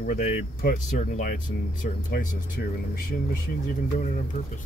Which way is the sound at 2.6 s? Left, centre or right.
Left.